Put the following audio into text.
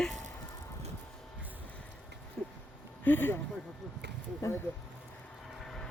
가자, 빨리 가자. 빨리 가야 돼.